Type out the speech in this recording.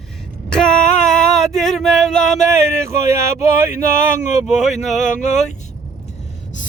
Kadir Mevlam eğri koya boynunu boynunu.